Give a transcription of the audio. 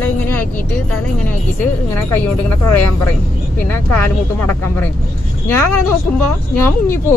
ഇങ്ങനെ ആക്കിയിട്ട് തല ഇങ്ങനെ ആക്കിയിട്ട് ഇങ്ങനെ കൈ കൊണ്ട് ഇങ്ങനെ തുഴയാൻ പറയും. പിന്നെ കാലുമുട്ട് മടക്കാൻ പറയും. ഞാൻ അങ്ങനെ നോക്കുമ്പോ ഞാൻ മുങ്ങിപ്പോവും.